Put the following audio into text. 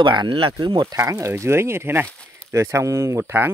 Bản là cứ một tháng ở dưới như thế này, rồi xong một tháng.